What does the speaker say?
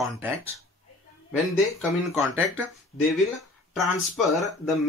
Contact. When they come in contact, they will transfer the